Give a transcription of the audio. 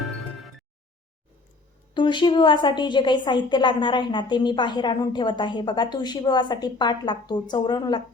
तुळशी विवाहासाठी जे काही साहित्य लागणार आहे ना, ते मी बाहेर आणून ठेवत आहे. बघा, तुळशी विवाहासाठी पाट लागतो, चौरण लागतं.